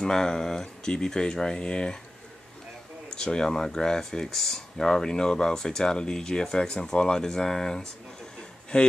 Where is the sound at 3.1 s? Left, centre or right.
Centre.